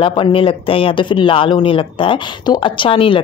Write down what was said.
पड़ने लगता है या तो फिर लाल होने लगता है, तो अच्छा नहीं लगता।